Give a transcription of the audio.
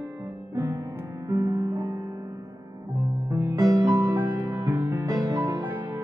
(no speech)